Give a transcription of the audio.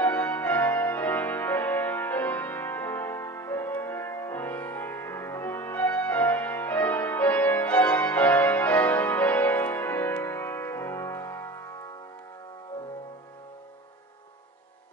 (no speech)